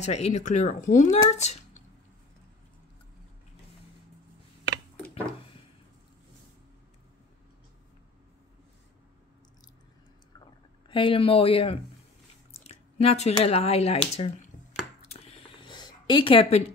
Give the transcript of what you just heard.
In de kleur 100. Hele mooie naturelle highlighter. Ik heb een